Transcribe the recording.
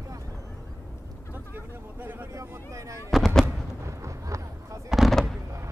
ちょっと煙がもったいなかった。煙はもったいないね。風が吹いてくる。